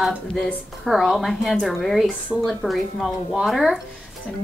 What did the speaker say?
Of this pearl. My hands are very slippery from all the water, so I'm